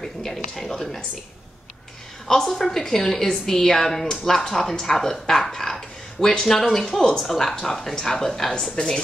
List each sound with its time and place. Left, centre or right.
0.0 s a woman's voice: centre
2.2 s a woman's voice: centre